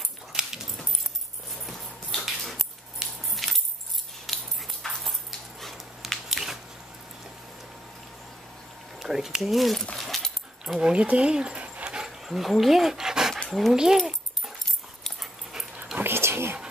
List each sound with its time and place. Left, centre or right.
0.3 s dog: centre
1.7 s a sound: centre
3.0 s a sound: centre
3.4 s music: centre
4.3 s dog: centre
5.6 s a sound: centre
9.0 s speech: centre
9.9 s dog: centre
10.6 s dog: centre
12.3 s speech: centre
13.5 s speech: centre
13.9 s dog: centre
16.0 s whispering: right